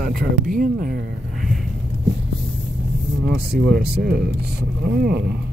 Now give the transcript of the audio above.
That truck be in there. Let's see what it says. Oh.